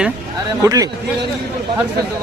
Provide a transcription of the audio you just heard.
कुठली?